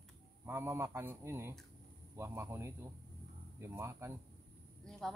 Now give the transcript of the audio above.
Mama makan ini buah mahoni itu, dia makan. Ini Papa.